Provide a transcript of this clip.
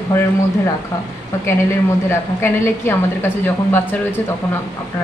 ঘরের মধ্যে রাখা বা ক্যানেলের মধ্যে রাখা। ক্যানেলে কি আমাদের কাছে যখন বাচ্চা রয়েছে তখন আপনারা